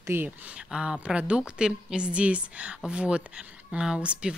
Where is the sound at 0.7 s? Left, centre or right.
Centre.